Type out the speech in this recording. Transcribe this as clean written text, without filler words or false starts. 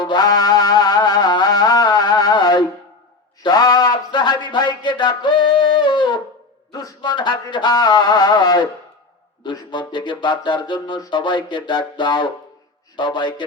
ভাই, সব সাহাবী ভাইকে ডাকো, দুশমন হাজির হয়। দুশমন থেকে বাঁচার জন্য সবাইকে ডাক দাও, সবাইকে।